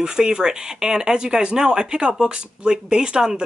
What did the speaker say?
Favorite. And as you guys know, I pick out books like based on the